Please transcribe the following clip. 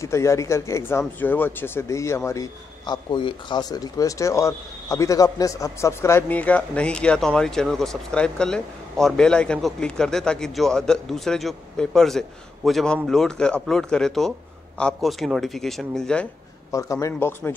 की तैयारी करके एग्ज़ाम्स जो है वो अच्छे से दे। ये हमारी आपको ये ख़ास रिक्वेस्ट है। और अभी तक आपने सब्सक्राइब नहीं किया तो हमारी चैनल को सब्सक्राइब कर लें और बेल आइकन को क्लिक कर दें, ताकि जो दूसरे जो पेपर्स है वो जब हम अपलोड करें तो आपको उसकी नोटिफिकेशन मिल जाए। और कमेंट बॉक्स में।